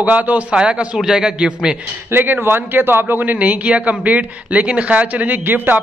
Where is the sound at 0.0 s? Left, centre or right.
Right.